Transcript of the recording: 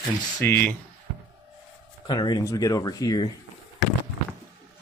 And see what kind of readings we get over here.